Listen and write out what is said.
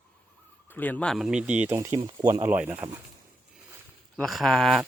ทุเรียนบ้านมันมีดีตรงที่มันกวนอร่อยนะครับ ราคา